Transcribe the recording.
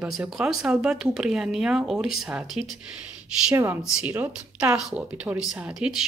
გვყავს, ალბათ უპრიანია 2 საათით შევამციროთ, დაახლოებით 2 საათით.